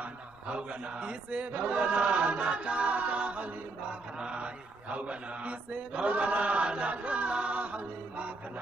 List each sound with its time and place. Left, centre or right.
0.0 s a man's voice: right
1.6 s chant: right
4.2 s mantra: right